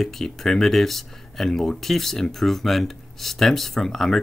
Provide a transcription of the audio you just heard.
Key primitives and motifs improvement stems from